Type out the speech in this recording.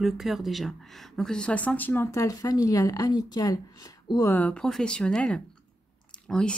Le cœur déjà. Donc que ce soit sentimental, familial, amical ou professionnel. Ici,